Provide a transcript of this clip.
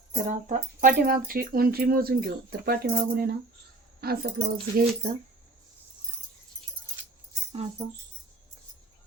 तर आता पाठीमागची उंची मोजून घेऊ. तर पाठीमागून आहे ना असा ब्लाऊज घ्यायचा असा.